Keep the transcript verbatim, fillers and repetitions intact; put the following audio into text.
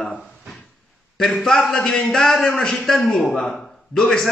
Per farla diventare una città nuova, dove sarà.